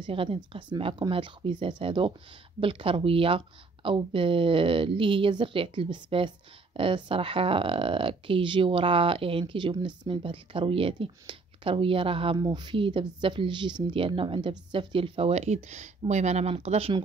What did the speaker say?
غادي نتقاسم معكم هاد الخبيزات هادو بالكرويه او اللي هي زريعه البسباس. الصراحة كيجيو رائعين، كيجيو منسمين بهاد الكروية دي. الكروية راها مفيدة بزاف للجسم ديالنا وعندها بزاف ديال الفوائد. المهم أنا ما نقدرش.